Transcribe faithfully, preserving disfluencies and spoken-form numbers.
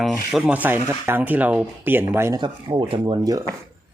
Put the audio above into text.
รถมอเตอร์ไซค์นะครับยางที่เราเปลี่ยนไว้นะครับโอ้จำนวนเยอะ